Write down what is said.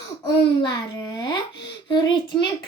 Onları ritmik.